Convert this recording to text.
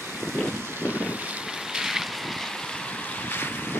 (no speech)